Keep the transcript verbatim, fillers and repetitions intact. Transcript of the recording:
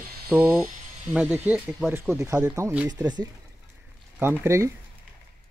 तो मैं देखिए एक बार इसको दिखा देता हूँ, ये इस तरह से काम करेगी।